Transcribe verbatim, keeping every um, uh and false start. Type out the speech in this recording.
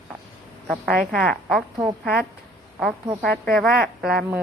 ต่อไปค่ะ octopus octopus แปลว่าปลาหมึก